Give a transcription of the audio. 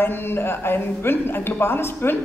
Ein globales Bündnis.